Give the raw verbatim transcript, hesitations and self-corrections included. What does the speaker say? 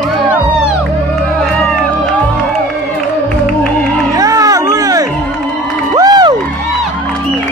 Yeah, Rudy! Woo!